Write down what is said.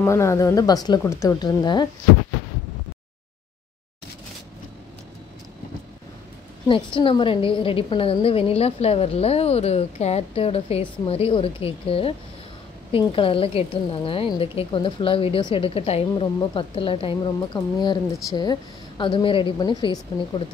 நான் அதை வந்து பஸ்ஸில் கொடுத்து விட்டுருந்தேன். நெக்ஸ்ட்டு நம்ம ரெடி பண்ணது வந்து வெனிலா ஃப்ளேவரில் ஒரு கேட்டோட ஃபேஸ் மாதிரி ஒரு கேக்கு பிங்க் கலரில் கேட்டிருந்தாங்க. இந்த கேக் வந்து ஃபுல்லாக வீடியோஸ் எடுக்க டைம் ரொம்ப பத்தலை, டைம் ரொம்ப கம்மியாக இருந்துச்சு. அதுவுமே ரெடி பண்ணி ஃப்ரீஸ் பண்ணி கொடுத்து.